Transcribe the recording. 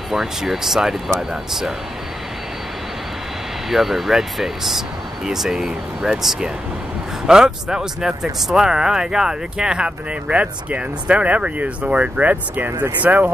Weren't you excited by that, sir? You have a red face. He is a redskin. Oops, that was an ethnic slur. Oh my god, you can't have the name Redskins. Don't ever use the word Redskins. It's so